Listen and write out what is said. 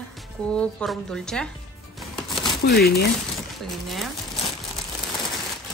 Cu porumb dulce. Pâine. Pâine.